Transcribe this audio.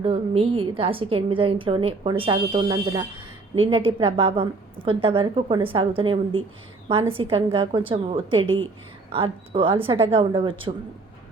మీ రాశికి ఎనిమిదో ఇంట్లోనే కొనసాగుతున్నందున నిన్నటి ప్రభావం కొంతవరకు కొనసాగుతూనే ఉంది. మానసికంగా కొంచెం ఒత్తిడి, అలసటగా ఉండవచ్చు.